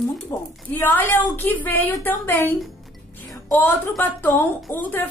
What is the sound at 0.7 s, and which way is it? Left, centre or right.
A woman's voice, left.